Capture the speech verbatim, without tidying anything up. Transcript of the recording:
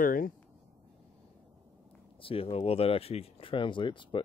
Let's see how well that actually translates, but